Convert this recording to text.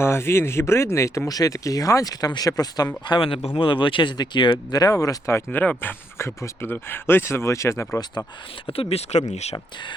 Він гібридний, тому що є такі гігантські, там ще просто там, хай вони богомили, величезні такі дерева виростають, не дерева, господи, листя величезне просто. А тут більш скромніше.